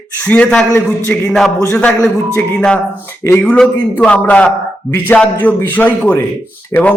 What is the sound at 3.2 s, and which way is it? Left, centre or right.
Speech, left.